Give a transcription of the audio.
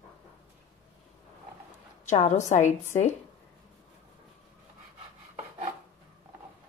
चारों साइड से।